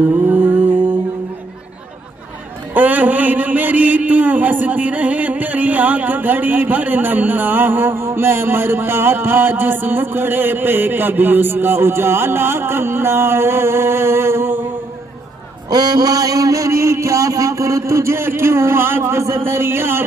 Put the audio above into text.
ओ हीर मेरी तू हंसती रहे, तेरी आंख घड़ी भर नम ना हो। मैं मरता था जिस मुखड़े पे कभी उसका उजाला कम ना हो। ओ माई मेरी क्या फिक्र तुझे, क्यों आग से दरिया।